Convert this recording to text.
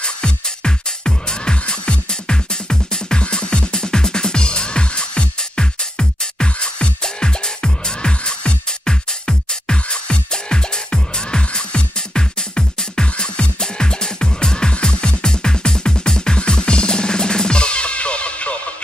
(no speech)